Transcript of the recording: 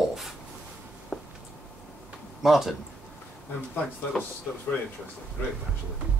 Martin. Thanks, that was very interesting. Great, actually.